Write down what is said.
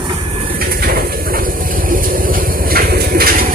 (no speech)